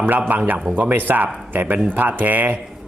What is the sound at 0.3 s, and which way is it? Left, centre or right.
A man's voice, right.